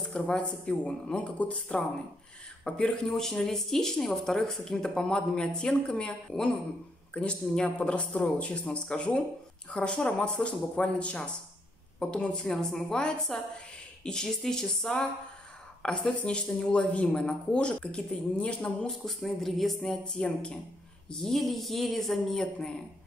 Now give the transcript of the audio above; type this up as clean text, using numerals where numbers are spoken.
Скрывается пион, но он какой-то странный. Во-первых, не очень реалистичный, во-вторых, с какими-то помадными оттенками. Он, конечно, меня подрастроил, честно вам скажу. Хорошо аромат слышно буквально час. Потом он сильно размывается, и через 3 часа остается нечто неуловимое на коже, какие-то нежно-мускусные древесные оттенки, еле-еле заметные.